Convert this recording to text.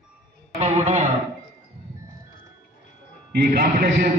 కూడా ఈ కాంపిటీషన్.